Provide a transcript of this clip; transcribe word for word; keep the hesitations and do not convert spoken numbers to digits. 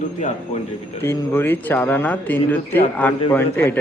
আট পয়েন্টের ভিতরে। তিন ভরি চার আনা তিন রত্তি আট পয়েন্টে এটা।